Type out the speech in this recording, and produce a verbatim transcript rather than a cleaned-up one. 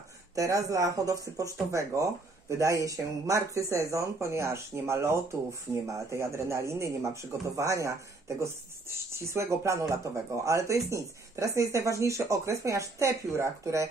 Teraz dla hodowcy pocztowego wydaje się martwy sezon, ponieważ nie ma lotów, nie ma tej adrenaliny, nie ma przygotowania, tego ścisłego planu latowego, ale to jest nic. Teraz to jest najważniejszy okres, ponieważ te pióra, które